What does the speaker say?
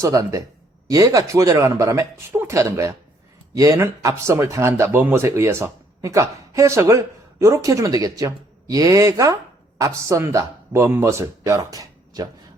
앞서단데 얘가 주어 자리로 가는 바람에 수동태가 된 거야. 얘는 앞섬을 당한다. 뭐뭇에 의해서. 그러니까 해석을 이렇게 해주면 되겠죠. 얘가 앞선다. 뭐뭇을 이렇게. 그죠?